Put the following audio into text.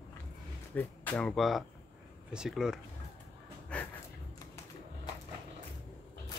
Oke, jangan lupa basic lur.